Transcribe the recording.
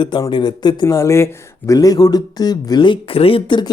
தன்னுடைய இரத்தத்தினாலே விலை கொடுத்து விலை கிரயத்திற்கு.